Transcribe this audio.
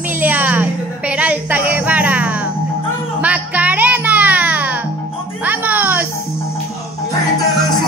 Familia Peralta Guevara. Macarena. ¡Vamos!